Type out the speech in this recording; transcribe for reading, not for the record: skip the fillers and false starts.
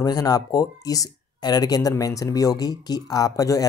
आपको इस एरर के अंदर मेंशन भी होगी कि आपका जो।